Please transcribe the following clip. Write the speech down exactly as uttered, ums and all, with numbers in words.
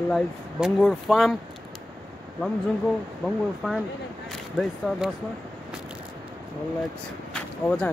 Life बङ्गुर farm, लमजुङको बङ्गुर farm base छ दसमा। Like अब चाहिँ।